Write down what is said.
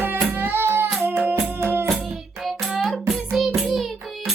ಸೀತೆ ಅರ್ಪಿಸಿ ಭೀತಿ.